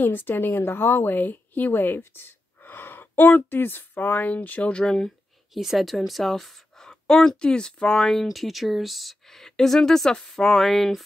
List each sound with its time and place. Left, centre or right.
0.0 s a woman's voice: left
4.7 s speech: centre
5.5 s speech: centre
6.9 s speech: centre
8.0 s speech: centre